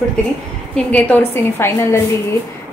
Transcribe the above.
ಬಿಡ್ತೀನಿ, ನಿಮಗೆ ತೋರಿಸ್ತೀನಿ ಫೈನಲಲ್ಲಿ.